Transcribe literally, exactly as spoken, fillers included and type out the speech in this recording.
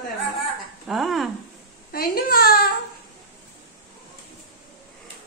ആ.